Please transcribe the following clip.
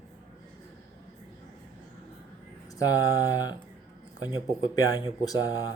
Sa kanyo po, kopyahin nyo po sa.